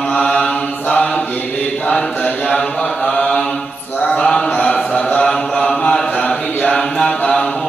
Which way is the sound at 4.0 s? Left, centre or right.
Left.